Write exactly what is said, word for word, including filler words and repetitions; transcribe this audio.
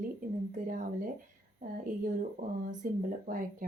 നിങ്ങൾക്ക് രാവിലെ ഈ ഒരു സിമ്പൽ വരയ്ക്കാം.